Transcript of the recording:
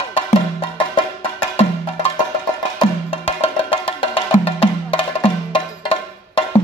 (no speech)